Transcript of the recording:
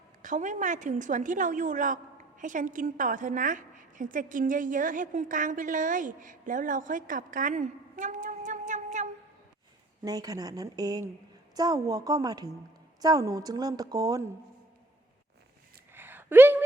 เขาไม่มาถึงสวนที่เราอยู่หรอก ให้ฉันกินต่อเถอะนะ ฉันจะกินเยอะๆให้พุงกางไปเลย แล้วเราค่อยกลับกันยำยำยำยำยำ ในขณะนั้นเอง เจ้าวัวก็มาถึง เจ้าหนูจึงเริ่มตะโกน วิ่ง